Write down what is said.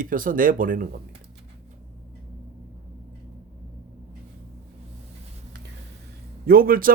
입혀서 내보내는 겁니다. 요 글자.